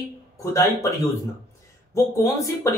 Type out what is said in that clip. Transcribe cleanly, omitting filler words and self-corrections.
खुदाई परियोजना, वो कौन सी?